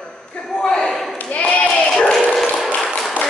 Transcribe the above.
Good boy. Yay!